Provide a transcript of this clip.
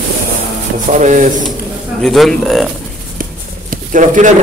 Ya sabes. You don't. Que los tiene.